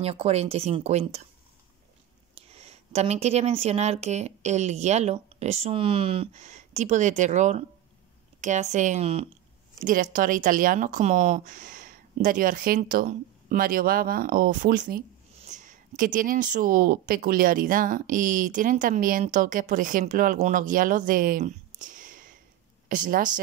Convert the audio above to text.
Años 40 y 50. También quería mencionar que el giallo es un tipo de terror que hacen directores italianos como Dario Argento, Mario Bava o Fulci, que tienen su peculiaridad y tienen también toques, por ejemplo, algunos giallos de slasher.